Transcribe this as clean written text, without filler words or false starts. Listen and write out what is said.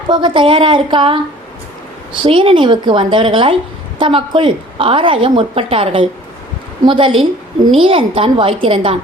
போக தயாரா இருக்கா? சுயநினைவுக்கு வந்தவர்களாய் தமக்குள் ஆராய முற்பட்டார்கள். முதலில் நீலன் தான் வாய் திறந்தான்.